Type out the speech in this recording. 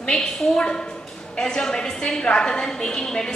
Make food as your medicine rather than making medicine.